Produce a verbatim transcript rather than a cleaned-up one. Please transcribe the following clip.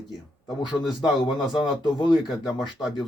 Тому що не знали, вона занадто велика для масштабів.